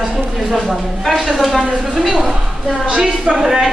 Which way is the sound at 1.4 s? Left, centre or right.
Centre.